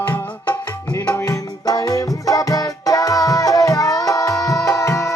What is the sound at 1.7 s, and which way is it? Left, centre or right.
Music, left.